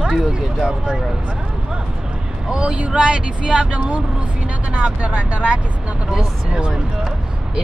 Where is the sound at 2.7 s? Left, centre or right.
Right.